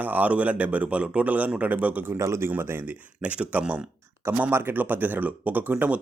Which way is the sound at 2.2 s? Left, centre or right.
Right.